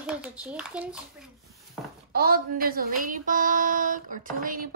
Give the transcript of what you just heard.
Here's the chickens. Oh, and there's a ladybug or two ladybugs.